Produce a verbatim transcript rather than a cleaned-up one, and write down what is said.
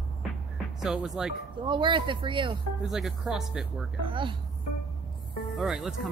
So it was like, It's all worth it for you. It was like a CrossFit workout. Uh. All right, let's come.